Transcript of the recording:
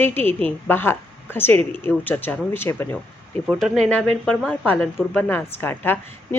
સિટીની બહાર ખસેડવી એવું ચર્ચાનો વિષય બન્યો. રિપોર્ટર નયનાબેન પરમાર, પાલનપુર, બનાસકાંઠા.